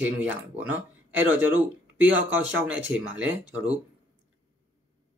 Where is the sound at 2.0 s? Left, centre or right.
Right.